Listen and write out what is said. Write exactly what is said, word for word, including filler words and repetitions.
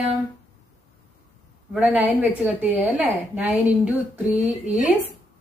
ഇവിടെ നയൻ വെച്ച് കട്ട് ചെയ്യാം അല്ലേ? Nine into three is.